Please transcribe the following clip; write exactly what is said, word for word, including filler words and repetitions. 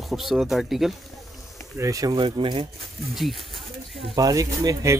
खूबसूरत आर्टिकल रेशम वर्क में है जी, बारीक में।